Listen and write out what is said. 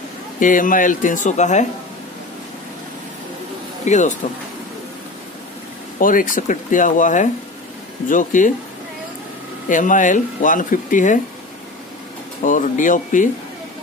ये MIL 300 का है, ठीक है दोस्तों। और एक सॉकेट दिया हुआ है जो कि MIL 150 है और DOP।